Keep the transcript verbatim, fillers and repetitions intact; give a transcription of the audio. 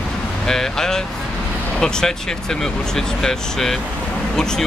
E, A po trzecie chcemy uczyć też uczniów.